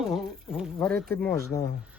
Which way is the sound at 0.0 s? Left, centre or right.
Centre.